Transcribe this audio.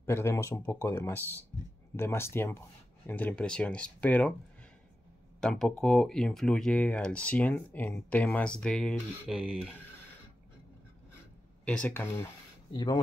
Perdemos un poco de más tiempo entre impresiones, pero tampoco influye al 100 en temas de ese camino. Y vamos.